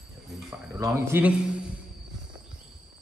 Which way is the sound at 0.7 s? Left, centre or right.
Centre.